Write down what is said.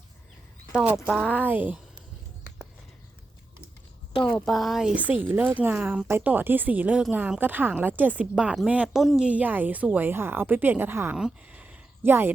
ต่อไป ต่อไปสีเลิกงาม ไปต่อที่สีเลิกงามกระถางละ70 บาทแม่ต้นใหญ่ๆสวยค่ะ เอาไปเปลี่ยนกระถาง ใหญ่